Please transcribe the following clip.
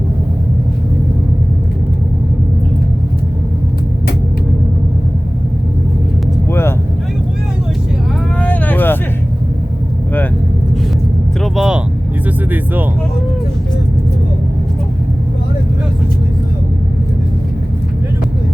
뭐야? 야, 이거 뭐야 이거 씨. 아이 나 뭐야? 씨. 왜? 들어봐. 있을 수도 있어.